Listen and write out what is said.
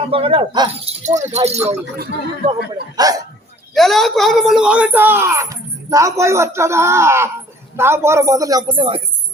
ஏலோ கோபம் வாங்கட்டா, நான் போய் வரட்டாடா. நான் போற முதல்ல என் பொண்ணு வாங்க.